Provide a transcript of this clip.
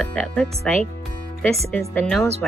What that looks like. This is the nose.